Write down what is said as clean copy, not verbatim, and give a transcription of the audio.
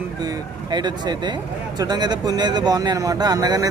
Height వచ్చి అయితే చూడడానికి అయితే పుంజు అయితే బాగున్నాయి అనమాట. అన్నగారిని.